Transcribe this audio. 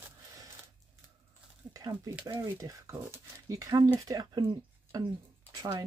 It can be very difficult. You can lift it up and try.